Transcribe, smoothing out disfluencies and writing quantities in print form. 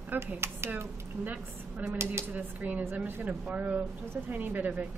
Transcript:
Okay, so next what I'm going to do to the screen is I'm just going to borrow just a tiny bit of it.